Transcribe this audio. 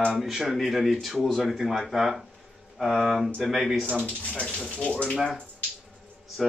You shouldn't need any tools or anything like that. There may be some excess water in there. So